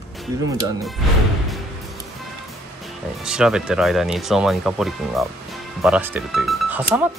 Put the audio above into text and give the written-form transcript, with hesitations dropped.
緩むじゃんね。調べてる間にいつの間にかポリ君がバラしてるという。挟まっ